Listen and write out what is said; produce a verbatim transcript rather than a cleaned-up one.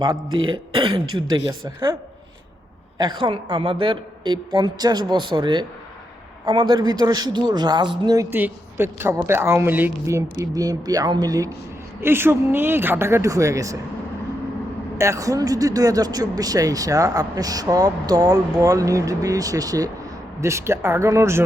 বাদ দিয়ে যুদ্ধে গেছে। হ্যাঁ, এখন আমাদের এই পঞ্চাশ বছরে আমাদের ভিতরে শুধু রাজনৈতিক প্রেক্ষাপটে আওয়ামী লীগ, বিএনপি, বিএনপি, আওয়ামী লীগ এইসব নিয়েই ঘাটাঘাটি হয়ে গেছে। এখন যদি দুই হাজার চব্বিশে আইসা আপনি সব দল বল নির্বিশেষে দেশকে আগানোর জন্য।